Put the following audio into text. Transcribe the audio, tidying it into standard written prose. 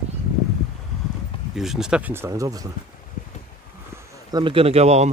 Using stepping stones, obviously. Then we're going to go on.